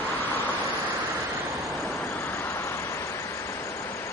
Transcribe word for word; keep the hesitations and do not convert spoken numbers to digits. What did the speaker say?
(no speech)